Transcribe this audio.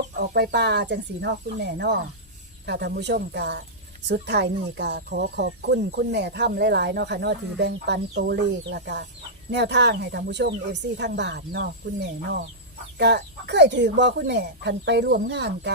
ออกไปป่าจังสีเนาะคุณแม่เนาะ ค่ะท่านผู้ชมกะสุดท้ายนี้ก็ขอขอบคุณคุณแม่ถ้ำหลายๆเนาะค่ะเนาะที่แบ่งปันโตวเลขแล้วก็แนวทางให้ท่านผู้ชม FC ทางบ้านเนาะคุณแม่เนาะก็เคยถือบ่คุณแม่คันไปร่วมงานก